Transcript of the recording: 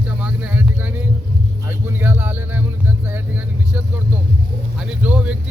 मागण्या ह्या ठिकाणी ऐकून घ्यायला आले नाही म्हणून त्यांचा ह्या ठिकाणी निषेध करतो. आणि जो व्यक्ती